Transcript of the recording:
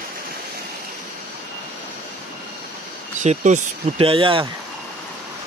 Situs budaya.